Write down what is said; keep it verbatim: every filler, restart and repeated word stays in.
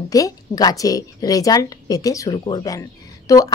মধ্যে গাছে রেজাল্ট পেতে শুরু করবেন। তো।